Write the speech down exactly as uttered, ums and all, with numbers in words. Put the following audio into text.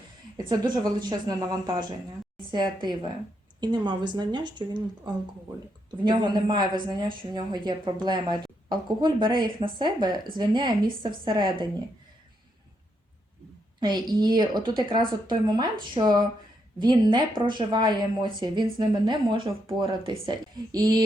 І це дуже величезне навантаження ініціативи. І нема визнання, що він алкоголік. Тобто В нього він- немає визнання, що в нього є проблема. Алкоголь бере їх на себе, звільняє місце всередині. І отут якраз от той момент, що він не проживає емоції, він з ними не може впоратися. І